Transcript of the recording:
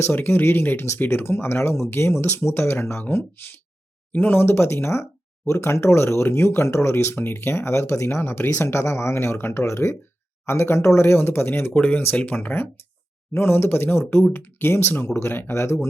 வரைக்கும் reading writing speed இருக்கும். அதனால் உங்கள் கேம் வந்து ஸ்மூத்தாகவே ரன் ஆகும். இன்னொன்று வந்து பார்த்தீங்கன்னா ஒரு கண்ட்ரோலர், ஒரு new controller use பண்ணியிருக்கேன். அதாவது பார்த்தீங்கன்னா நான் இப்போ ரீசெண்டாக தான் வாங்கினேன் ஒரு கண்ட்ரோலரு. அந்த கண்ட்ரோலரே வந்து பார்த்தீங்கன்னா இது கூடவே செல் பண்ணுறேன். இன்னொன்று வந்து பார்த்தீங்கன்னா ஒரு 2 கேம்ஸ் நான் கொடுக்குறேன். அதாவது